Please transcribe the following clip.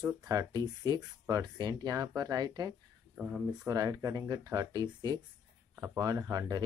36% यहाँ पर राइट है, तो हम इसको राइट करेंगे 36 अपॉन 100।